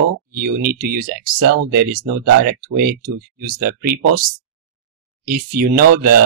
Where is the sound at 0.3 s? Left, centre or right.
Right.